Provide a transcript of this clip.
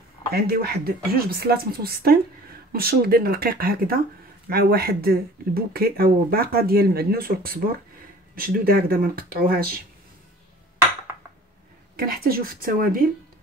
عندي واحد جوج بصلات متوسطين مشلضين رقيق هكذا، مع واحد البوكي أو باقه ديال المعدنوس والقزبر مشدودة هكذا ما نقطعوهاش. كنحتاجو في التوابل.